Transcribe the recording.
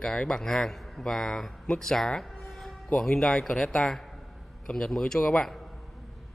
Cái bảng hàng và mức giá của Hyundai Creta cập nhật mới cho các bạn.